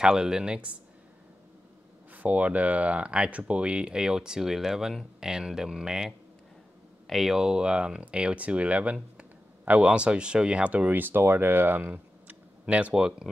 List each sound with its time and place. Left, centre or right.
0.0 s speech: centre
2.1 s speech: right; by 7.3 s centre
7.3 s speech: centre
10.9 s speech: right
11.9 s a sound: right